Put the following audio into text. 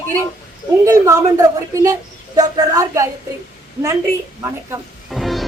உங்கள் மாமன்ற உறுப்பினர் டாக்டர் ஆர் காயத்ரி. நன்றி, வணக்கம்.